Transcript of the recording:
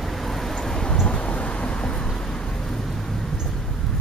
(no speech)